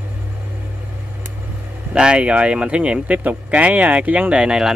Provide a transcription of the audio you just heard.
Đây rồi mình thí nghiệm tiếp tục cái vấn đề này là.